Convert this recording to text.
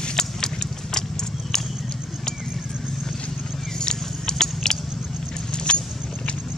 (no speech)